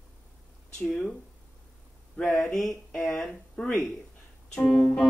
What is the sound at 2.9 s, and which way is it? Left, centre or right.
Music, centre.